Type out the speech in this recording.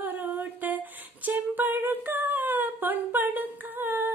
പൊറോട്ട് ചെമ്പഴുക്ക പൊൻപടുക്ക.